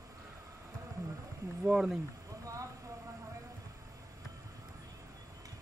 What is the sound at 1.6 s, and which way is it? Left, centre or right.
Speech, centre.